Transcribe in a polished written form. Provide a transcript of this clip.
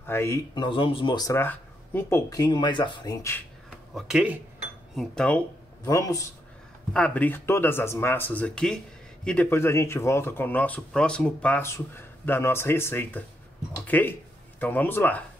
Aí nós vamos mostrar um pouquinho mais à frente, ok? Então vamos abrir todas as massas aqui e depois a gente volta com o nosso próximo passo da nossa receita, ok? Então vamos lá.